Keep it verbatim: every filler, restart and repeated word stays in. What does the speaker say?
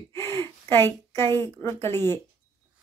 ไก่ไก่รสกะหรี่